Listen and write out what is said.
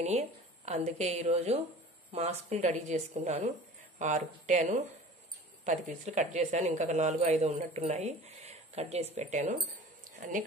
అందుకే ఈరోజు మాస్కులు రెడీ చేసుకున్నాను. 6 కుట్టాను, 10 పీసులు కట్ చేశాను. ఇంకా 4-5 ఉన్నట్టున్నాయి, కట్ చేసి పెట్టాను. అన్నీ.